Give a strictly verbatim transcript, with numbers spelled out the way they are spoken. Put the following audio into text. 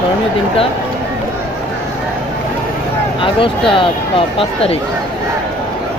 স্মরণীয় দিনটা আগস্ট পাঁচ তারিখ।